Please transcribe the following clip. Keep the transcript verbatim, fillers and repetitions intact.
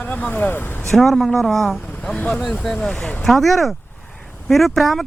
మంగళవారం. శనివారం మంగళవారం. తాతగారు, మీరు ప్రేమ.